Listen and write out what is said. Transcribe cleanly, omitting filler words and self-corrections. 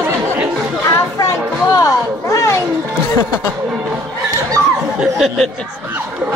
Ah, Frank, come on. Frank!